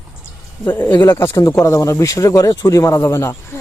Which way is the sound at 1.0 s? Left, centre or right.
Left.